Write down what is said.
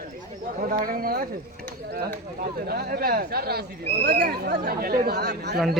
Plenty.